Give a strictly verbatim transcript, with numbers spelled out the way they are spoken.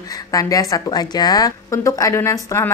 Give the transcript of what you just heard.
Tanda satu aja. Untuk adonan setengah